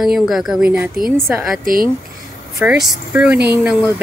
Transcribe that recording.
Yung gagawin natin sa ating first pruning ng mulberry.